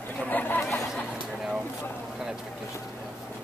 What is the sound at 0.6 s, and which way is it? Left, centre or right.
Speech, left.